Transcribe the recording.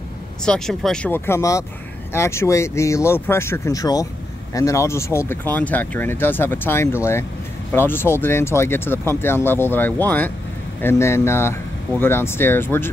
Suction pressure will come up, actuate the low pressure control, and then I'll just hold the contactor in. It does have a time delay, but I'll just hold it in until I get to the pump down level that I want, and then we'll go downstairs.